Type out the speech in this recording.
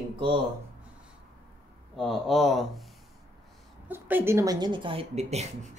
Ko. Oo. Pero pwede naman yan eh, kahit bitin.